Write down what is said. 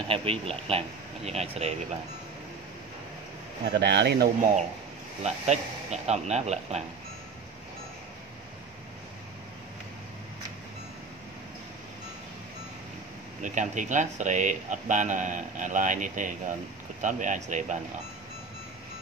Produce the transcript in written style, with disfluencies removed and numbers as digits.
Heavy ប្រឡាក់ខ្លាំងយើងអាចសេរីវាបានអាកដាលនេះ normal ប្រឡាក់តិចប្រឡាក់ធម្មតាប្រឡាក់ខ្លាំងនៅកម្មវិធីខ្លះសេរីអត់បានអា line នេះទេក៏គតវាអាចសេរីបានទាំងអស់។